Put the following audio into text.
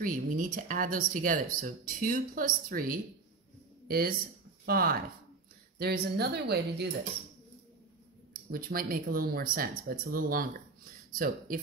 We need to add those together. So 2 plus 3 is 5. There is another way to do this, which might make a little more sense, but it's a little longer. So if